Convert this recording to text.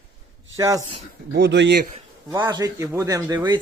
Зараз буду їх важити і будемо дивитися.